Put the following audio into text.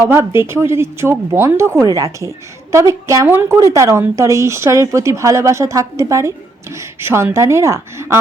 অভাব দেখেও যদি চোখ বন্ধ করে রাখে, তবে কেমন করে তার অন্তরে ঈশ্বরের প্রতি ভালোবাসা থাকতে পারে? সন্তানেরা।